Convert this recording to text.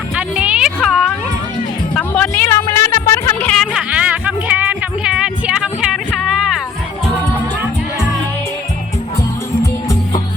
อันนี้ของ ตำบลนี้ลองไปแล้วตำบลคำแคนค่ะคำแคนคำแคนเชียร์คำแคนค่ะ